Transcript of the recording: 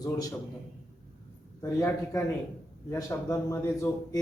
जोड शब्द. तर या ठिकाणी या शब्दांमध्ये जो